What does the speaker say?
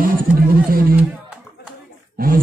Ketika ini.